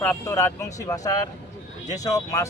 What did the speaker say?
প্রাপ্ত রাজবংশী ভাষার যেসব।